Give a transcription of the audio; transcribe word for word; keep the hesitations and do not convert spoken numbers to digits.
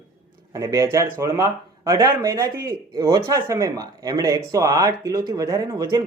અને બે હજાર સોળમાં અઢાર મહિનાથી ઓછા સમયમાં એમણે એકસો આઠ કિલોથી વધારેનું વજન.